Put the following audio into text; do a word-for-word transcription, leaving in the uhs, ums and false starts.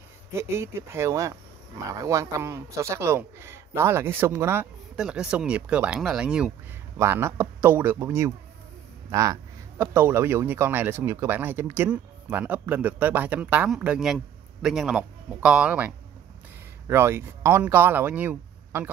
Cái ý tiếp theo á mà phải quan tâm sâu sắc luôn, đó là cái xung của nó, tức là cái xung nhịp cơ bản nó là nhiêu và nó up to được bao nhiêu. À, up to là ví dụ như con này là xung nhịp cơ bản là hai chấm chín và nó up lên được tới ba chấm tám đơn nhân, đơn nhân là một một core đó các bạn. Rồi on core là bao nhiêu? On.